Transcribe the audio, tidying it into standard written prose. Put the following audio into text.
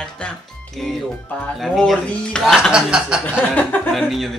Cleopatra. La niña Mordida. La niña del